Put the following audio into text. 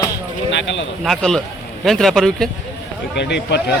ನಾಲ್ಕಲ್ಲ. ನಾಲ್ಕಲ್ಲು. ಏನು ವ್ಯಾಪಾರ ಇವಕ್ಕೆ? ಗಡ್ಡಿ 20.